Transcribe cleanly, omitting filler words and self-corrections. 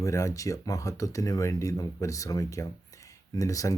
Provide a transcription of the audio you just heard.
രാജ്യ മഹത്വത്തിന് വേണ്ടി നമുക്ക് പരിശ്രമിക്കാം. ഇതിന്റെ.